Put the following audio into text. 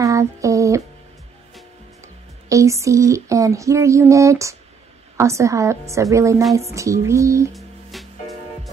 Have a AC and heater unit. Also has a really nice TV.